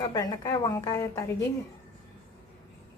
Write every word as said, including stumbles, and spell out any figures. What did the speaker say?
బెండకాయ, వంకాయ తరిగి.